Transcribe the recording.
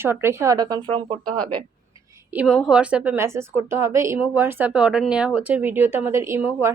রেখে order confirm করতে হবে। ইমো হোয়াটসঅ্যাপে মেসেজ করতে হবে। ইমো হোয়াটসঅ্যাপে অর্ডার নেওয়া হচ্ছে। ভিডিওতে আমাদের ইমো।